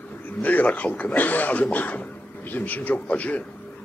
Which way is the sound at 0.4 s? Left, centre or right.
Left.